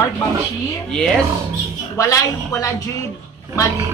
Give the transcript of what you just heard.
Ma'am Shi? Yes. Wala jud mali.